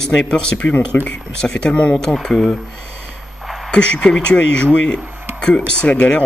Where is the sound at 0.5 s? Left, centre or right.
Left.